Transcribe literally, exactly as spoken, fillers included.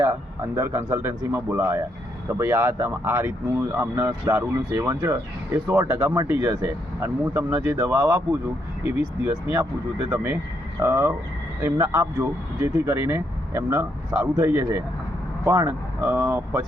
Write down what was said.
અંદર કન્સલ્ટન્સીમાં બોલાવ્યા કે ભાઈ, આ તમ આ રીતનું અમને દારૂનું સેવન છે એ સો ટકા મટી જશે અને હું તમને જે દવાઓ આપું છું એ વીસ દિવસની આપું છું, તે તમે અ, એમને આપજો, જેથી કરીને એમને સારું થઈ જશે. પણ અ, પછી.